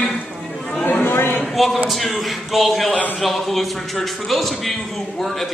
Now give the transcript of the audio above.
Good morning. Welcome to Gold Hill Evangelical Lutheran Church. For those of you who weren't at the